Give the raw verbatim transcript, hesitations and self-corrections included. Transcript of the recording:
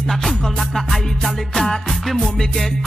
A chuckle like a hydraulic jack. The more me get.